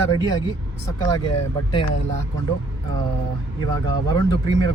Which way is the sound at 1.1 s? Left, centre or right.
Centre.